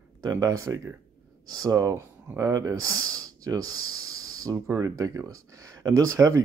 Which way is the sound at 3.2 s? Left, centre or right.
Right.